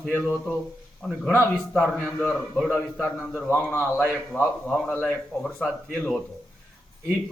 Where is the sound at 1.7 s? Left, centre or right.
Centre.